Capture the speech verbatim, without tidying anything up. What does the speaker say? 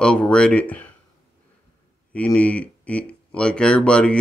Overrated. He need, he, like everybody.